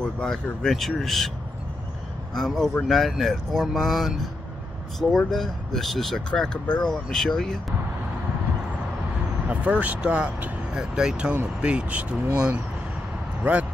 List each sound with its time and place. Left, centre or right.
0.0 s speech: centre
2.3 s speech: centre
9.5 s speech: right
13.4 s vehicle: right